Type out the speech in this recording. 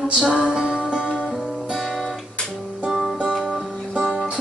转。